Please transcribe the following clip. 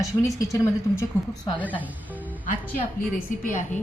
अश्विनीज किचनमध्ये तुमचे खूप खूप स्वागत आहे. आजची आपली रेसिपी आहे.